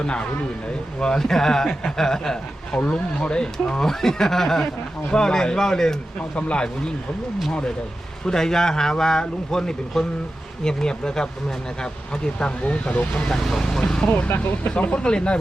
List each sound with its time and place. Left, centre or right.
0.0 s speech: left
2.8 s speech: left
6.1 s speech: left
8.2 s speech: centre
10.0 s speech: centre
10.6 s speech: centre
12.9 s speech: left
13.2 s speech: centre
14.3 s speech: left
14.8 s speech: left